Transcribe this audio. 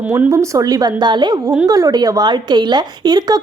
முன்பும் சொல்லி வந்தாலே உங்களுடைய வாழ்க்கையில இருக்க.